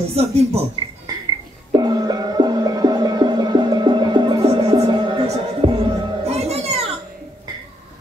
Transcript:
算并报。我有代志，继续来去。哎，等等。